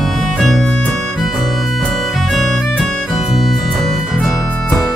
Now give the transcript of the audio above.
(no speech)